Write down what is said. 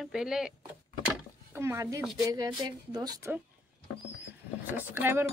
पहले मादी दे गए थे एक दोस्त सब्सक्राइबर।